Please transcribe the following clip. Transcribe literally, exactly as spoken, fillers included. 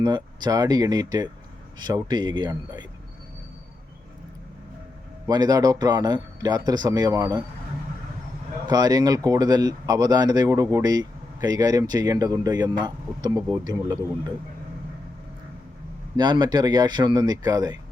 ചാടി എണീറ്റ് ഷൗട്ട് ചെയ്യുകയാണുണ്ടായത്. വനിതാ ഡോക്ടറാണ്, രാത്രി സമയമാണ്, കാര്യങ്ങൾ കൂടുതൽ അവധാനതയോടുകൂടി കൈകാര്യം ചെയ്യേണ്ടതുണ്ട് എന്ന ഉത്തമ ബോധ്യമുള്ളതുകൊണ്ട് ഞാൻ മറ്റ് റിയാക്ഷനൊന്നും നിൽക്കാതെ.